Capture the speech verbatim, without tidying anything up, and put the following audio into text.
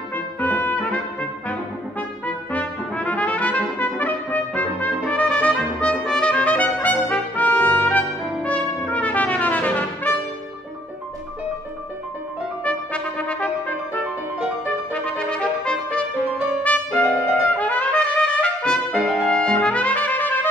(no speech)